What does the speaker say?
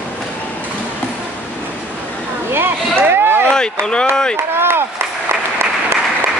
Yes! Alright, alright. Tara!